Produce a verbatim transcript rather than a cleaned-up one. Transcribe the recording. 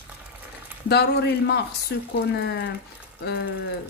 ضروري الماء خصو يكون آه.